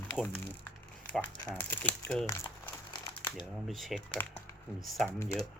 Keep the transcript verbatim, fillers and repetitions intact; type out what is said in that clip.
คน ฝากหาสติกเกอร์ เดี๋ยวต้องไปเช็คก่อนมีซ้ำเยอะ